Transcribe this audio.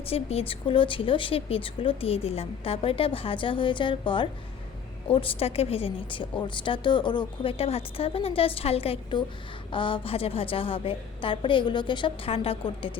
যে বীজগুলো ছিল সেই বীজগুলো দিয়ে দিলাম। তারপর এটা ভাজা হয়ে যাওয়ার পর ওটসটাকে ভেজে নিচ্ছি। ওটসটা তো ওর খুব একটা ভাজতে হবে না, জাস্ট হালকা একটু ভাজা ভাজা হবে। তারপরে এগুলোকে সব ঠান্ডা করতে।